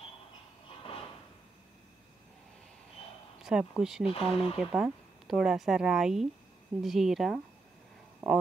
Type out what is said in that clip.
सब कुछ निकालने के बाद थोड़ा सा राई, जीरा और।